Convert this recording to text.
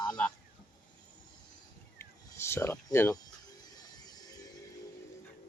Ala. Sarap niya, no?